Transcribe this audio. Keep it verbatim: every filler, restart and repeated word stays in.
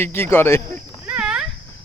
কি করে। না।